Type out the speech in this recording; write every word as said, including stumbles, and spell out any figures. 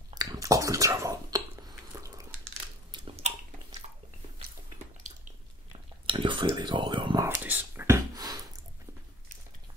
Coffee travel. You feel it all your mouth is.